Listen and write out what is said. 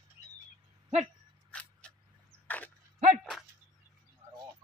હટ હટ.